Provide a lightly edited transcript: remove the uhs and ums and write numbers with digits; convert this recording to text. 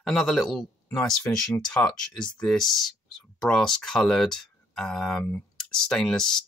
Another little nice finishing touch is this brass coloured stainless